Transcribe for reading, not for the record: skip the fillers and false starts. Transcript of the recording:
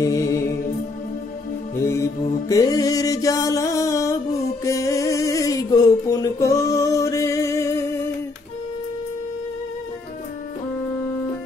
এই বুকের জ্বালা বুকে গোপন করে।